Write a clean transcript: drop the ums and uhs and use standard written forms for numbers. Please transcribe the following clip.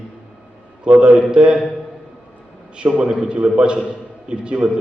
Вкладають те, що б вони хотіли бачити і втілити.